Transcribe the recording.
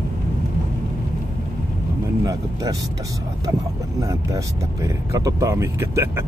No mennäänkö tästä, saatana? Mennään tästä Katsotaan mihinkä tää.